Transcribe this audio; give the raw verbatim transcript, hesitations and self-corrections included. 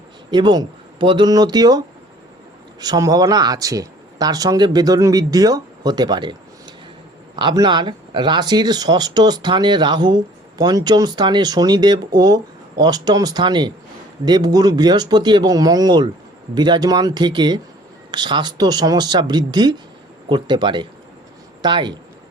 এবং পদোন্নতিও সম্ভাবনা আছে, তার সঙ্গে বেতন বৃদ্ধিও হতে পারে। আপনার রাশির ষষ্ঠ স্থানে রাহু, পঞ্চম স্থানে শনিদেব ও অষ্টম স্থানে দেবগুরু বৃহস্পতি এবং মঙ্গল বিরাজমান থেকে স্বাস্থ্য সমস্যা বৃদ্ধি করতে পারে। তাই।